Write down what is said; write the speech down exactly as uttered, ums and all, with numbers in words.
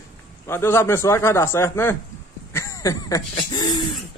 Mas Deus abençoe que vai dar certo, né?